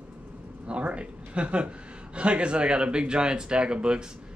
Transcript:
All right. Like I said, I got a big giant stack of books.